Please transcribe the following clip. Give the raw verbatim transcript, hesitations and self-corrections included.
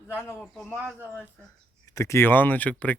Заново помазалася. Такий ганочок.